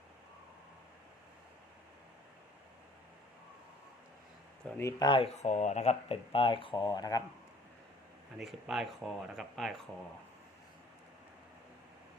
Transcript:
ตัวนี้ป้ายคอนะครับ เป็นป้ายคอนะครับ อันนี้คือป้ายคอนะครับ ป้ายคอ